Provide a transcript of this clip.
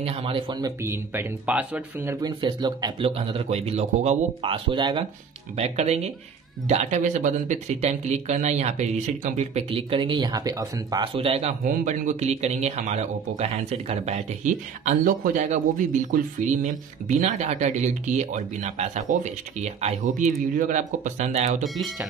हमारे फ़ोन में pin, pattern, password, fingerprint, face lock, app lock, another कोई भी लॉक होगा वो पास हो जाएगा। बैक करेंगे, डाटाबेस बटन पे 3 टाइम क्लिक करना है, यहाँ पे रीसेट कंप्लीट पे क्लिक करेंगे, यहाँ पे ऑप्शन पास हो जाएगा। होम बटन को क्लिक करेंगे, हमारा ओप्पो का हैंडसेट घर बैठे ही अनलॉक हो जाएगा, वो भी बिल्कुल फ्री में, बिना डाटा डिलीट किए और बिना पैसा को वेस्ट किए। I hope ये वीडियो अगर आपको पसंद आया हो तो प्लीज चैनल।